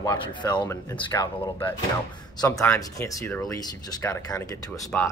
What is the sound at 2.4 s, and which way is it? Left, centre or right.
Speech, centre.